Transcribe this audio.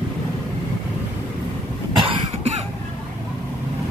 (no speech)